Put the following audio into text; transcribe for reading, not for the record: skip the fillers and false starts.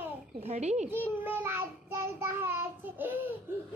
घड़ी? दिन में लाइट चलता है।